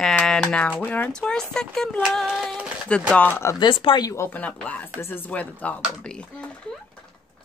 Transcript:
And now we are into our second blind. The doll, this part you open up last. This is where the doll will be.